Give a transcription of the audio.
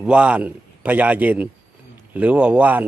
ว่านพญาเย็น หรือว่าว่าน